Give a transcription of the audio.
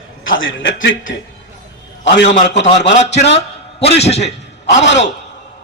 তাদের নেতৃত্বে। আমি আমার কথা আর বাড়াচ্ছি না। পরিশেষে আবারও।